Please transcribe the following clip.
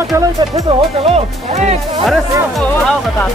चलो इकट्ठे तो हो, चलो। अरे।